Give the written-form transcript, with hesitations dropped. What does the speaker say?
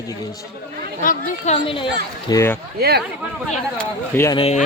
ગઈ છે. પગ દુખવા મીણ્યો. ઠીક. ને.